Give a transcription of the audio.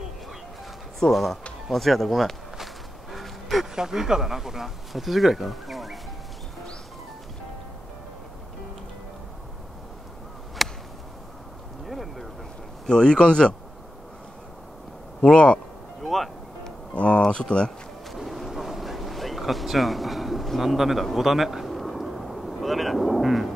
そうだな。間違えた、ごめん。 100以下だな、これな。 80ぐらいかな。うん。見えねえんだよ、全然。いや、いい感じだよ。ほら。弱い。ああ、ちょっとね。かっちゃん、何打目だ？ 5打目。 5打目だ。うん。